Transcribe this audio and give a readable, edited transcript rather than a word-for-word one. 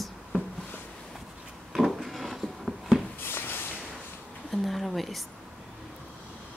Another way is.